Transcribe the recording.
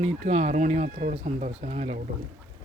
മണി to 6 മണി മാത്രമേ ഇവിടെ സന്ദർശനം അലൗഡുള്ളൂ.